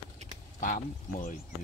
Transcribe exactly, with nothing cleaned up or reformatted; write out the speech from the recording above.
Tám, mười.